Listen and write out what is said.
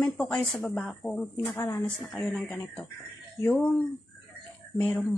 Comment po kayo sa baba kung nakaranas na kayo ng ganito. Yung merong